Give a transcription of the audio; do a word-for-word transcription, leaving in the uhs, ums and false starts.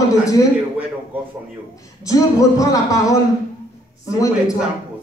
De Dieu. The word of God from you. Dieu reprend la parole loin de toi. Example.